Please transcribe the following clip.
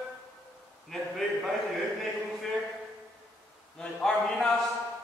Net buiten je heup ongeveer. Dan je arm hiernaast.